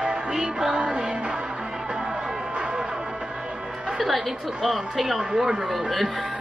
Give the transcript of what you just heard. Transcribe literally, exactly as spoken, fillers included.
We ballin'. I feel like they took um Taeyong wardrobe and.